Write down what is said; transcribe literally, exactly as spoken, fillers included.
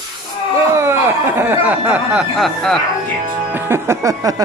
Oh, well done, you found it.